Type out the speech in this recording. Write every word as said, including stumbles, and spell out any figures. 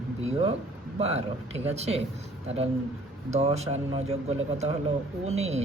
বিয়োগ বারো, ঠিক আছে? তাহলে দশ আর নয় যোগ করলে কত হলো? উনিশ।